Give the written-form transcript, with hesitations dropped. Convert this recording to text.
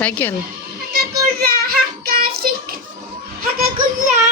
Cycle.